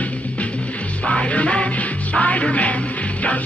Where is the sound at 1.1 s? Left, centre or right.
Left.